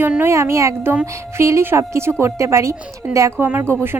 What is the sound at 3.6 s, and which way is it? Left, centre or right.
Speech, right.